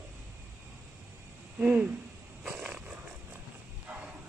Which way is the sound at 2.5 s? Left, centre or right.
Centre.